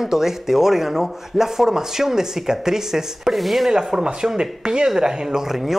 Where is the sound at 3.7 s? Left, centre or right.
Centre.